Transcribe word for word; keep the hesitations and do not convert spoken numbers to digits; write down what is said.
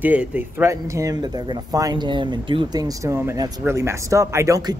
Did. They threatened him that they're gonna find him and do things to him, and that's really messed up. I don't